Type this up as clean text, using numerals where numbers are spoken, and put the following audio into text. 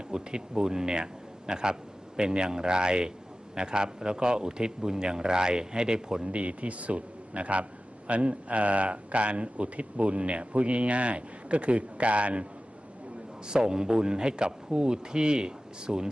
อุทิศบุญเนี่ยนะครับเป็นอย่างไรนะครับแล้วก็อุทิศบุญอย่างไรให้ได้ผลดีที่สุดนะครับเพราะฉะนั้น การอุทิศบุญเนี่ยพูดง่ายๆก็คือการ ส่งบุญให้กับผู้ที่สูญ